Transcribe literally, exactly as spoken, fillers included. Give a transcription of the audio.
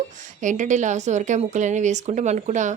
ఏంటంటే ఇలా సొరకాయ ముక్కలు అనేవి వేసుకుంటే మనకు కూడా.